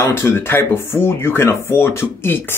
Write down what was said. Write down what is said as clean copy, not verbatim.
Down to the type of food you can afford to eat.